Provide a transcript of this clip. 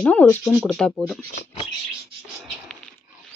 ஒரு ஸ்பூன் கொடுத்தா போதும்.